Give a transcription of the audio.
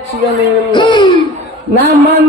ನಮ್ಮ.